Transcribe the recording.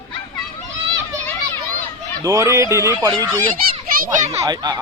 દોરી ઢીલી પડવી જોઈએ.